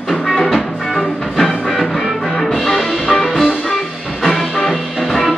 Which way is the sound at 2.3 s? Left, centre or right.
Centre.